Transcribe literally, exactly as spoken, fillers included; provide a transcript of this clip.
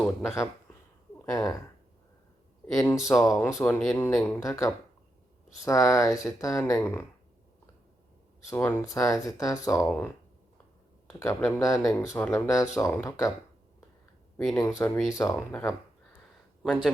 ตรนะครับ อ่า n สองส่วน n หนึ่งเท่ากับ sin เซตาหนึ่งส่วน sin เซตาสองเท่ากับ lambda หนึ่งส่วน lambda สองเท่ากับ v หนึ่งส่วน v สองนะครับ มันจะ